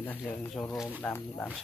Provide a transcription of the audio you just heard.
នេះយើងចូលរួមដាំដើម។